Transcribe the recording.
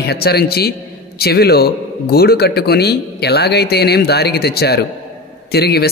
హెచ్చరించి చెవిలో గూడు కట్టుకుని ఎలాగైతేనేం దారికి తెచ్చారు. తిరిగి.